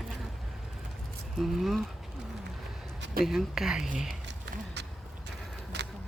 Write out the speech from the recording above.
อ๋อ เลี้ยงไก่